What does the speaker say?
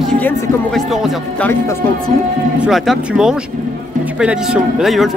Qui viennent, c'est comme au restaurant, c'est-à-dire tu t'arrives, tu t'assois en dessous, sur la table, tu manges, et tu payes l'addition. Il y en a, ils veulent faire.